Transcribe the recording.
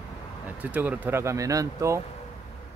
저쪽으로 돌아가면은 또.